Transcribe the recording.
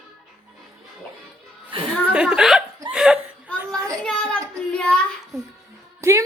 Allah. Allah'ım ya Rabbim ya. Kim?